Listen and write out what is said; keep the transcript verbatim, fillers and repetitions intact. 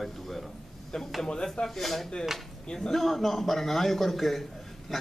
¿Te, te molesta que la gente piensa? No, no, para nada. Yo creo que la